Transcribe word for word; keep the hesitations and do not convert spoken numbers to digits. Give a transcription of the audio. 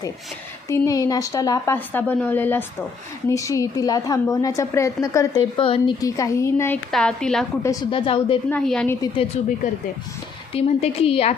तिने नाश्त्याला पास्ता बनवलेला असतो. निशी तिला थांबवण्याचा प्रयत्न करते, पण निकी काहीही न ऐकता तिला कुठेसुद्धा जाऊ देत नाही आणि तिथेच उभी करते. ती म्हणते की.